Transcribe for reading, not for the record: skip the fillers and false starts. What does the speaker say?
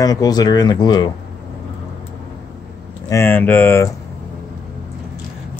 Chemicals that are in the glue. And